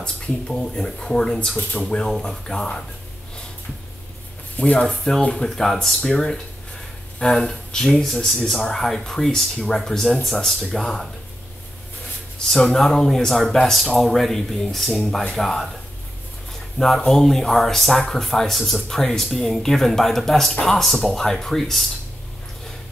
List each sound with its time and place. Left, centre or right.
0.0 s speech: centre
2.0 s speech: centre
4.6 s speech: left
4.8 s speech: centre
12.7 s speech: centre
16.7 s speech: centre